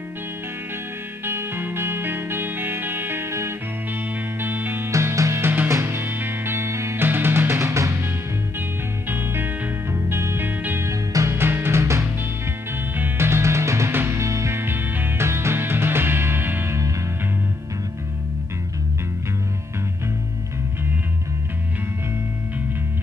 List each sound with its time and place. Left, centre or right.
1.2 s music: right
4.4 s music: right
4.9 s music: right
9.1 s music: right
10.9 s music: right